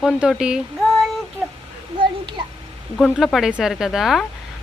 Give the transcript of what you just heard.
తోటి గుంట్లో పడేశారు కదా.